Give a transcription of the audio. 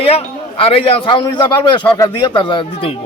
আর এই যে ছাউনি যা পারবে সরকার দিয়ে তার দিতে হইব।